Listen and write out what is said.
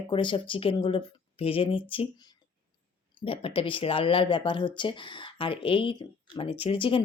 করে সব চিকেনগুলো ভেজে নিচ্ছি। ব্যাপারটা বেশ লাল লাল ব্যাপার হচ্ছে। আর এই মানে চিলি চিকেন।